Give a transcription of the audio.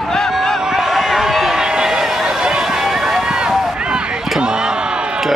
Come on.